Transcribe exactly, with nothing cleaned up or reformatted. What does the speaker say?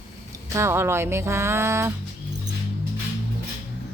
ข้าวอร่อยไหมคะ?